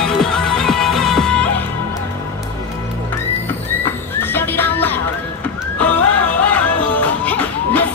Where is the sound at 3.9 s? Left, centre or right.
Centre.